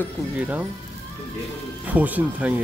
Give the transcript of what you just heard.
국이랑 보신탕이.